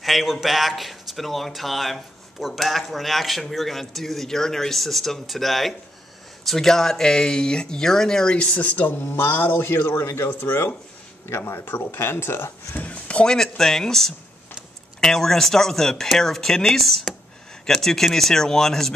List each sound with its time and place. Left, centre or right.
0.0 s speech: centre
8.5 s speech: left
9.0 s speech: left
11.3 s speech: left
11.6 s speech: left
12.7 s a sound: left
13.2 s speech: centre